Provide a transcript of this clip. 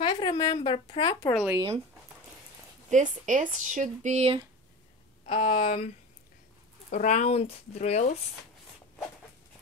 I remember properly, this should be round drills.